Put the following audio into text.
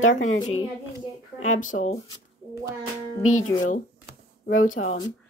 Dark Energy, Absol, Beedrill, Rotom.